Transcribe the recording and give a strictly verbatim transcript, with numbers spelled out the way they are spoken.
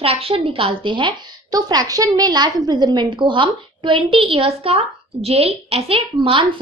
Fraction निकालते हैं तो फ्रैक्शन में लाइफ इम्प्रिजनमेंट को हम ट्वेंटी इयर्स का जेल ऐसे मान।